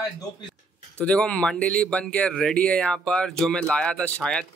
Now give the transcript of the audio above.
तो देखो मंडेली बन के रेडी है यहाँ पर, जो मैं लाया था शायद।